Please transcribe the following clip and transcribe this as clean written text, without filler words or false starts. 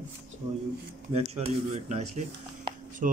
So you make sure you do it nicely. So.